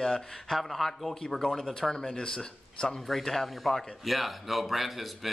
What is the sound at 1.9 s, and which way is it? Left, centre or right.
Speech, centre.